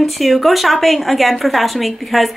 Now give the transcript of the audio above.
To go shopping again for Fashion Week because